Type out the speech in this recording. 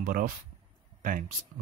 Number of times.